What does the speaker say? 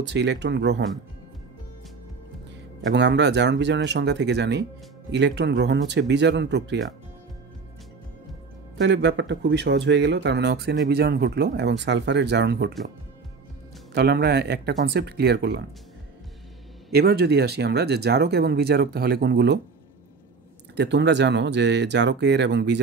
হচ্ছে ইলেকট্রন গ্রহণ, এবং আমরা জারণ বিজারণের সংজ্ঞা থেকে জানি ইলেকট্রন গ্রহণ হচ্ছে বিজারণ প্রক্রিয়া। তাহলে ব্যাপারটা খুবই সহজ হয়ে গেল, তার মানে অক্সিজেনের বিজারণ ঘটলো এবং সালফারের জারণ ঘটলো। তাহলে আমরা একটা কনসেপ্ট ক্লিয়ার করলাম। এবার যদি আসি আমরা যে জারক এবং বিজারক তাহলে কোনগুলো, তো তোমরা জানো যে জারকের এবং